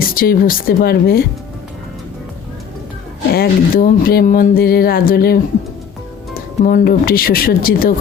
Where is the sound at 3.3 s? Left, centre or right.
Left.